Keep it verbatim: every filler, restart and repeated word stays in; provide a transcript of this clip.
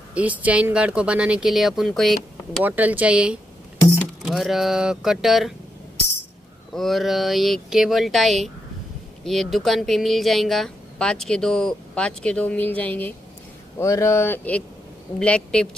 इस चैन गार्ड को बनाने के लिए अपन को एक बॉटल चाहिए और कटर और ये केबल टाई, ये दुकान पे मिल जाएगा, पाँच के दो पाँच के दो मिल जाएंगे। और एक ब्लैक टेप।